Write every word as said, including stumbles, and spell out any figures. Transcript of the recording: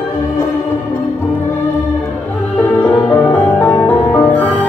(no speech)